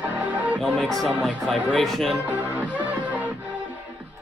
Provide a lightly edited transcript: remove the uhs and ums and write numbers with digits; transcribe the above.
It'll make some like vibration.